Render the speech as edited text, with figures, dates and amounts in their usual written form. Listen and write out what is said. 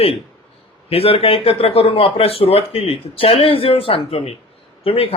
तेल हे जर का एकत्र करून वापरायला सुरुवात केली तर चॅलेंज देऊन सांगतो मी, तुम्ही.